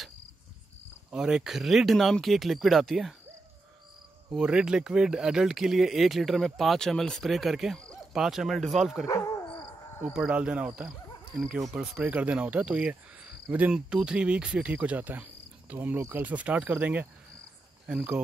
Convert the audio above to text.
और एक रिड नाम की एक लिक्विड आती है, वो rid liquid adult के लिए 1 लीटर में 5 ml spray करके, 5 ml dissolve करके ऊपर डाल देना होता है, इनके ऊपर स्प्रे कर देना होता है। तो ये with in 2-3 weeks ये ठीक हो जाता है। तो हम लोग कल से स्टार्ट कर देंगे इनको।